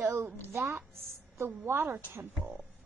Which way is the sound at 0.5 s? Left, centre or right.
Right.